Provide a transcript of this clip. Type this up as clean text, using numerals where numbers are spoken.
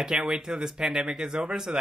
I can't wait till this pandemic is over so that